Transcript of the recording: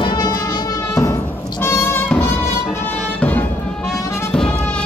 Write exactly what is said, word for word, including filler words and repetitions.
(no speech)